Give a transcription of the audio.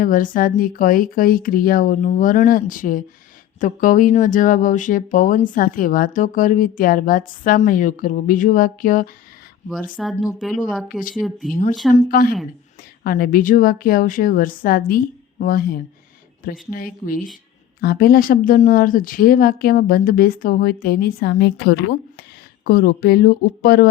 વરસાદની કઈ કઈ ક્રિયાઓનું વર્ણન છે? તો કવિનો જવાબ આવશે પવન સાથે વાતો કરવી, ત્યારબાદ સામૈયું કરવું. બીજું વાક્ય વરસાદનું પહેલું વાક્ય છે ભીનુંછમ કહેણ અને બીજું વાક્ય આવશે વરસાદી વહેણ. પ્રશ્ન 21, આપેલા શબ્દોનો અર્થ જે વાક્યમાં બંધ બેસતો હોય તેની સામે ખરું કરો. પેલું ઉપર.